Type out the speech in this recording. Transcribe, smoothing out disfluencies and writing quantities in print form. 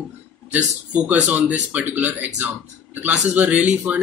just focus on this particular exam. The classes were really fun.